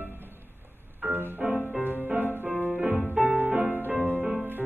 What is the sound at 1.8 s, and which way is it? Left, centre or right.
Music, right.